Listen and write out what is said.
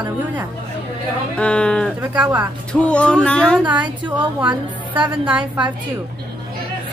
209. 209-201-7952.